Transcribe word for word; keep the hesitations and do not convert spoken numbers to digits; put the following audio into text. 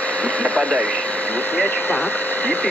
Нападающий бьет мяч. Так. И